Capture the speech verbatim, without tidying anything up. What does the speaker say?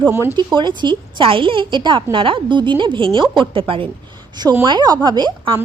ভ্রমণটি করেছি, চাইলে এটা আপনারা দুদিনে ভেঙেও করতে পারেন। সময়ের অভাবে আমরা।